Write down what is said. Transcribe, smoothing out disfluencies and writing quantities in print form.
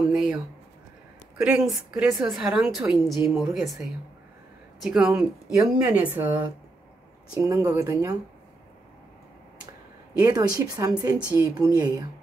없네요. 그래서 사랑초인지 모르겠어요. 지금 옆면에서 찍는 거거든요. 얘도 13cm 분이에요.